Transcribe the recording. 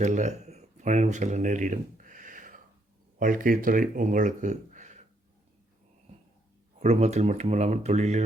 பயணம் செல்ல நேரிடும். வாழ்க்கை துறை உங்களுக்கு குடும்பத்தில் மட்டுமல்லாமல் தொழிலில்.